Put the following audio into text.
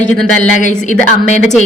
അല്ല ഗൈസ്, ഇത് അമ്മേന്റെ.